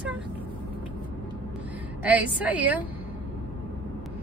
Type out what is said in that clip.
Certo. É isso aí.